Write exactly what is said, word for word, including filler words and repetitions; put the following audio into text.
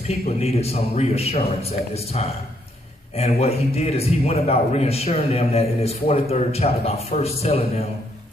People needed some reassurance at this time. And what he did is he went about reassuring them that in his forty-third chapter by first telling them